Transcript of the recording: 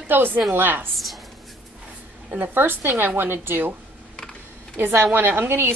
Put those in last. And the first thing I want to do is I'm going to use